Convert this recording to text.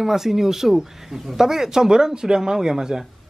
Masih nyusu. Tapi comboran sudah mau ya, Mas ya?